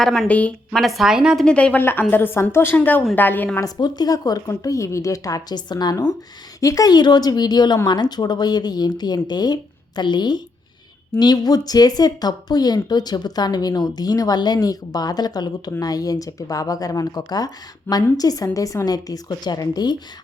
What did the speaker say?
అండి. మన సాయినాథుని దయ వల్ల అందరూ సంతోషంగా ఉండాలి అని మనస్ఫూర్తిగా కోరుకుంటూ ఈ వీడియో స్టార్ట్ చేస్తున్నాను. ఇక ఈరోజు వీడియోలో మనం చూడబోయేది ఏంటి అంటే, తల్లి నీవు చేసే తప్పు ఏంటో చెబుతాను విను, దీనివల్లే నీకు బాధలు కలుగుతున్నాయి అని చెప్పి బాబాగారు మనకు ఒక మంచి సందేశం అనేది తీసుకొచ్చారండి.